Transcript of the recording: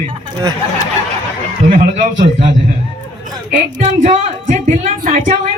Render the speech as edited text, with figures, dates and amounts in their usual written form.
તમે હળગાવશો જ આજે. એકદમ, જો જે દિલના સાચા હોય.